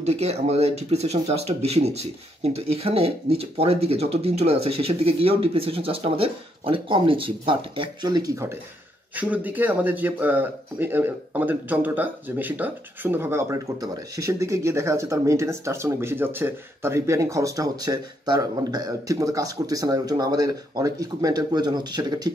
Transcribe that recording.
দিকে আমাদের ডিপ্রিসিয়েশন চার্জটা বেশি নিচ্ছি, কিন্তু এখানে নিচে পরের দিকে যত দিন চলে যাচ্ছে শেষের দিকে গিয়েও ডিপ্রিসিয়েশন চার্জটা আমাদের অনেক কম নিচ্ছি। বাট অ্যাকচুয়ালি কী ঘটে, শুরুর দিকে আমাদের যে আমাদের যন্ত্রটা, যে মেশিনটা সুন্দরভাবে অপারেট করতে পারে, শেষের দিকে গিয়ে দেখা যাচ্ছে তার মেনটেন্যান্স চার্জ অনেক বেশি যাচ্ছে, তার রিপেয়ারিং খরচটা হচ্ছে, তার মানে ঠিকমতো কাজ করতেছে না, ওর জন্য আমাদের অনেক ইকুইপমেন্টের প্রয়োজন হচ্ছে সেটাকে ঠিক।